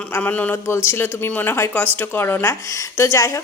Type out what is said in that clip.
আমার ননদ বলছিল তুমি মনে হয় কষ্ট করো না। তো যাই হোক।